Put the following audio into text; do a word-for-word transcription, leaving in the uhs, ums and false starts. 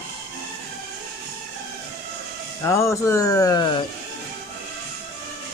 然后是。